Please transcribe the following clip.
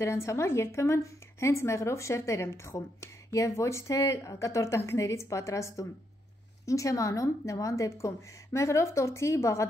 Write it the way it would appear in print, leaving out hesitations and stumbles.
Դրանց համար երբեմն հենց մեղրով շերտեր եմ թխում և ոչ թե կտորտանքներից պատրաստում։ Ինչ եմ անում նման դեպքում։ Մեղրով տորթի։